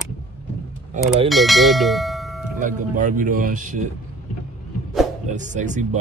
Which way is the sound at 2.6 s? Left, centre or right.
Right.